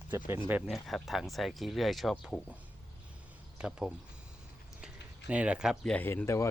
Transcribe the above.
จะเป็นแบบนี้ครับถังใส่ขี้เลื่อยชอบผุ ครับผม นี่แหละครับ อย่าเห็นแต่ว่า